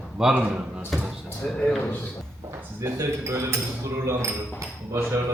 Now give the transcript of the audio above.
Varım yani arkadaşlar. Eyvallah. Siz yeter ki böyle bizi gururlandırın. Bu başarılar.